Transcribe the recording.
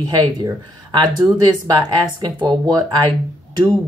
Behavior. I do this by asking for what I do.